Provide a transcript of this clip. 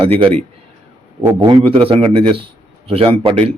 अधिकारी व भूमिपुत्र संघटनेचे सुशांत पाटील.